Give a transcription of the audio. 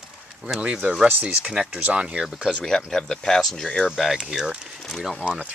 We're going to leave the rest of these connectors on here because we happen to have the passenger airbag here, and we don't want to